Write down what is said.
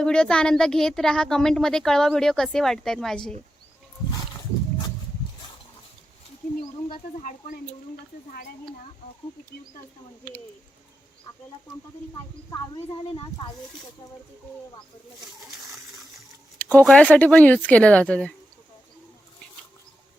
व्हिडिओचा आनंद घेत राहा. कमेंटमध्ये कळवा व्हिडिओ कसे वाटतायत माझे. इथे निवडुंगाचं झाड पण आहे. निवडुंगाचं झाड आहे ना, खूप उपयुक्त असतं. म्हणजे आपल्याला कोणता तरी काहीतरी कावीळ झाले ना, कावीळ, की त्याच्यावरती ते वापरलं जातं. खोकल्यासाठी पण यूज केलं जातं ते.